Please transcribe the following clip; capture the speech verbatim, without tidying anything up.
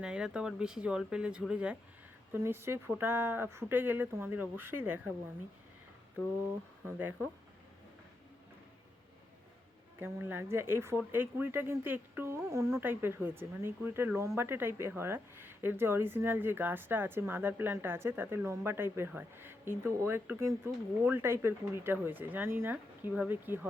না, এরা তো আবার বেশি জল পেলে ঝরে যায়। তো নিশ্চয়ই ফোটা ফুটে গেলে তোমাদের অবশ্যই দেখাবো আমি। তো দেখো কেমন লাগছে। এই ফোট এই কুড়িটা কিন্তু একটু অন্য টাইপের হয়েছে, মানে এই কুড়িটা লম্বাটে টাইপের হয়। এর যে অরিজিনাল যে গাছটা আছে, মাদার প্ল্যান্টটা আছে, তাতে লম্বা টাইপের হয়, কিন্তু ও একটু কিন্তু গোল টাইপের কুড়িটা হয়েছে। জানি না কিভাবে কি হয়।